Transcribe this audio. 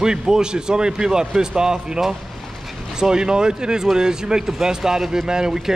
Complete bullshit. So many people are pissed off, you know? So, you know, it is what it is. You make the best out of it, man, and we can't.